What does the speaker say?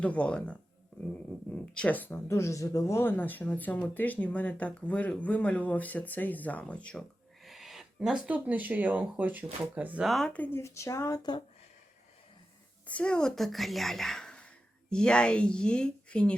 Задоволена. Чесно, дуже задоволена, що на цьому тижні в мене так вималювався цей замочок. Наступне, що я вам хочу показати, дівчата, це отака ляля. Я її